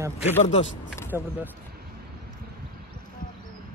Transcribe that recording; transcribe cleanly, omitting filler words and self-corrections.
जबरदस्त। जबरदस्त।